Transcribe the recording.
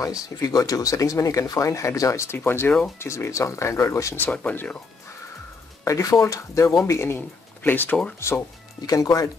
If you go to settings menu, you can find HydrogenOS 3.0, which is based on Android version 7.0. By default, there won't be any Play Store, so you can go ahead.